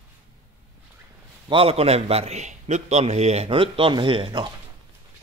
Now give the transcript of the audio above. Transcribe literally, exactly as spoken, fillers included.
Valkoinen väri. Nyt on hieno, nyt on hieno.